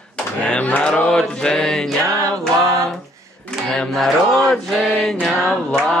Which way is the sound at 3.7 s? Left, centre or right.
Centre.